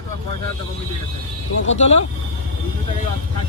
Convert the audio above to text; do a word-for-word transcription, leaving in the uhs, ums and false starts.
তোমার কত হলো?